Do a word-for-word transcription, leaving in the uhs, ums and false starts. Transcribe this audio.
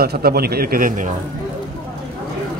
찾다 보니까 이렇게 됐네요.